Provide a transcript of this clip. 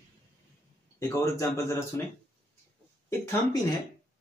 एक और एग्जांपल जरा सुने। एक थंब पिन है।